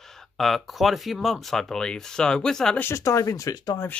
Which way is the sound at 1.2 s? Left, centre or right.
Centre.